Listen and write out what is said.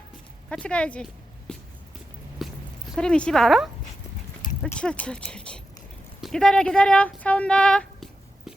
같이 가야지. 크림이 집 알아? 옳지, 옳지, 옳지, 옳지. 기다려, 기다려. 차 온다.